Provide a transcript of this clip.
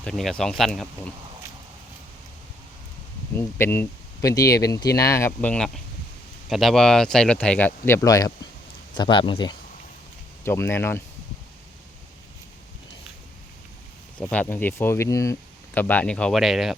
ตัวนี้ก็สองสั้นครับผม มันเป็นพื้นที่เป็นที่นาครับเบิ่งละ ก็ถ้าว่าใส่รถไถก็เรียบร้อยครับ สภาพมันสิ จมแน่นอน สภาพมันสิโฟวินกระบะนี่เขาว่าได้เลยครับ